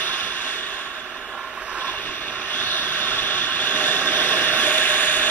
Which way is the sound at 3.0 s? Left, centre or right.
Left.